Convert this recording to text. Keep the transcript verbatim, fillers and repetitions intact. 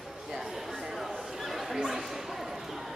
Yeah. Okay.